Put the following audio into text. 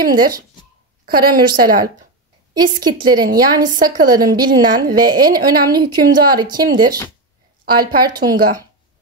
Kimdir? Karamürsel Alp. İskitlerin yani Sakaların bilinen ve en önemli hükümdarı kimdir? Alper Tunga.